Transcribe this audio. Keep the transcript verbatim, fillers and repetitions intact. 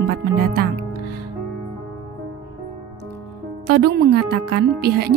Empat mendatang. Todung mengatakan pihaknya